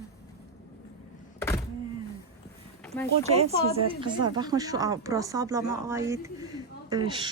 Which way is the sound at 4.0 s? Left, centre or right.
Centre.